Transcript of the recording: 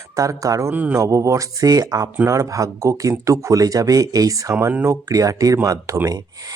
তার কারণ নববর্ষে আপনার ভাগ্য কিন্তু খুলে যাবে এই সামান্য ক্রিয়াটির মাধ্যমে।